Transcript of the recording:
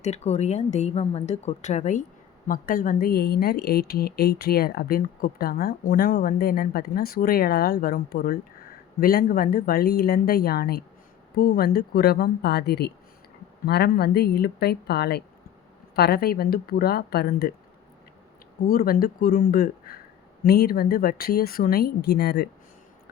திற்குரிய தெய்வம் வந்து கொற்றவை. மக்கள் வந்து எயினர் எயிற்றியர் அப்படின்னு கூப்பிட்டாங்க. உணவு வந்து என்னென்னு பார்த்தீங்கன்னா சூறையாடலால் வரும் பொருள். விலங்கு வந்து வலியிழந்த யானை. பூ வந்து குரவம் பாதிரி. மரம் வந்து இலுப்பை பாலை. பறவை வந்து புறா பருந்து. ஊர் வந்து குறும்பு. நீர் வந்து வற்றிய சுனை கிணறு.